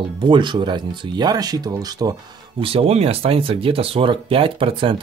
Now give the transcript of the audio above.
Большую разницу. Я рассчитывал, что у Xiaomi останется где-то 45%.